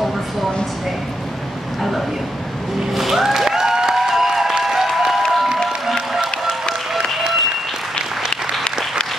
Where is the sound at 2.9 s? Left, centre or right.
Centre.